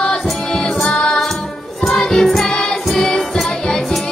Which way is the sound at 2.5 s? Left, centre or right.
Centre.